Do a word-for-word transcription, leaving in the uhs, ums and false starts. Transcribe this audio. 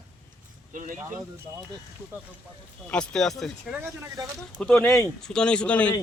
আস্তে আস্তে। খুতো নেই, সুতো নেই, সুতো নেই।